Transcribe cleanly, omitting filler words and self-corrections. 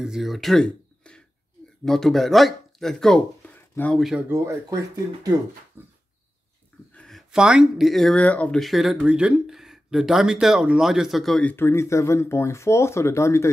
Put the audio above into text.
03. Not too bad, right? Let's go. Now we shall go at question 2. Find the area of the shaded region. The diameter of the larger circle is 27.4, so the diameter